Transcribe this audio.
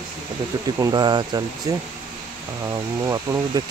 ଏବେ ଚୁଟି କୁଣ୍ଡା ଚାଲିଛି। ମୁଁ ଆପଣଙ୍କୁ ଦେଖ।